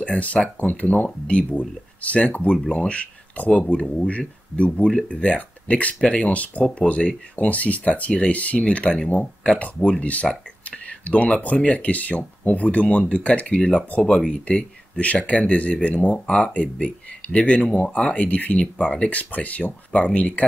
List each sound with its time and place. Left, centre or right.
0.1 s speech: left